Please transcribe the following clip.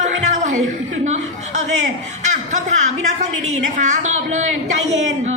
ไม่น่าไหว เนาะ โอเค อ่ะคำถามพี่นัทฟังดีๆนะคะ ตอบเลย ใจเย็น